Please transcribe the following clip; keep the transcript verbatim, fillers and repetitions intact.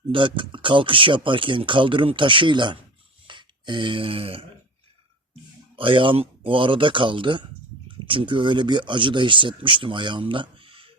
Da kalkış yaparken kaldırım taşıyla e, ayağım o arada kaldı. Çünkü öyle bir acı da hissetmiştim ayağımda.